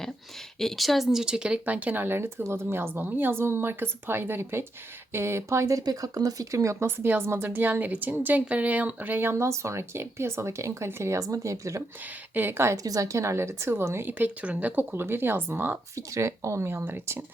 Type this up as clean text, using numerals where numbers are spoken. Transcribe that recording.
İkişer zincir çekerek ben kenarlarını tığladım yazmamın. Yazmamın markası Payidar İpek. Payidar İpek hakkında fikrim yok, nasıl bir yazmadır diyenler için Cenk ve Reyyan'dan sonraki piyasadaki en kaliteli yazma diyebilirim. Gayet güzel kenarları tığlanıyor. İpek türünde kokulu bir yazma. Fikri olmayanlar için.